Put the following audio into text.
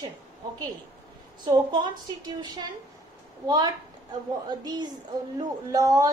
Okay, so constitution, what these laws.